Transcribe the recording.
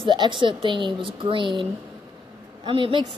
The exit thingy was green. I mean, it makes